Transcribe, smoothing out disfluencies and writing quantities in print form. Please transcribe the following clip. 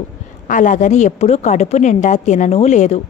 అలాగని ఎప్పుడూ కడుపు నిండా తిననూ లేదు.